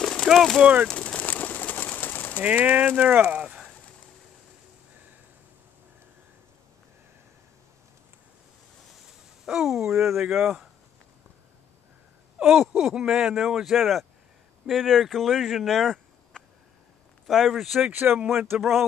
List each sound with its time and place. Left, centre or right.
0.0 s a sound: centre
1.2 s bird: left
2.4 s speech: right
3.4 s a sound: centre
9.5 s a sound: centre
10.3 s speech: centre
12.4 s speech: centre
13.7 s speech: centre
17.3 s speech: centre
17.9 s speech: right
18.6 s speech: centre